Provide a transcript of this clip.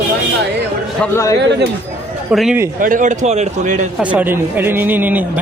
ওটা নিবি? ওটা থোড়, এটা থোড়, এটা। আচ্ছা, ওটা নি, এটা নি, নি, নি, নি।